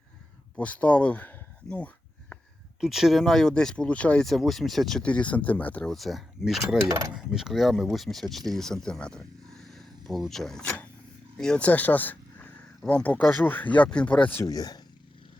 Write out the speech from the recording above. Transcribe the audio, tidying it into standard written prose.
Поставив. Ну, тут ширина його десь виходить 84 см. Оце між краями. Між краями 84 см. Получається. І оце зараз вам покажу, як він працює.